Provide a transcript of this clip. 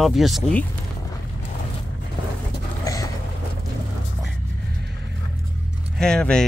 Obviously have a